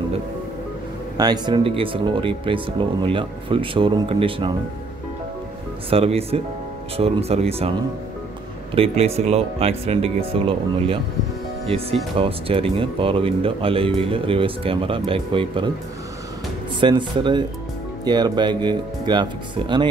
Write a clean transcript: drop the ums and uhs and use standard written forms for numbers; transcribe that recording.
ഉണ്ട്. ആക്സിഡൻറ്റ് കേസുകളോ റീപ്ലേസുകളോ ഒന്നുമില്ല. Full showroom കണ്ടീഷനാണ്. സർവീസ് ഷോറൂം സർവീസാണ്. റീപ്ലേസുകളോ ആക്സിഡൻറ്റ് കേസുകളോ ഒന്നുമില്ല. AC, power steering, power window, alloy wheel, reverse camera, back wiper, sensor, air bag, graphics അങ്ങനെ.